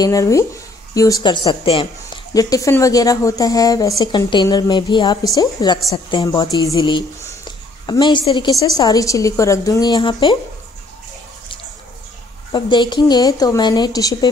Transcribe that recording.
भी यूज़ कर सकते हैं। जो टिफ़िन वगैरह होता है वैसे कंटेनर में भी आप इसे रख सकते हैं बहुत इजीली। अब मैं इस तरीके से सारी चिली को रख दूंगी यहाँ पे। अब देखेंगे तो मैंने टिश्यू।